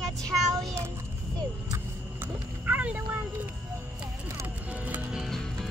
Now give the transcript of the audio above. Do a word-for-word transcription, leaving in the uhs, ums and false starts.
Italian soup. I'm the one who's.